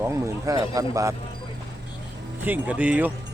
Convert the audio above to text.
25,000 บาท คิงก็ดีอยู่